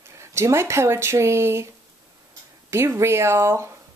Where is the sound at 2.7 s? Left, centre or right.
Right.